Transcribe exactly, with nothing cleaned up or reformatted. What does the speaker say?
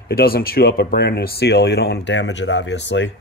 it doesn't chew up a brand new seal. You don't want to damage it, obviously.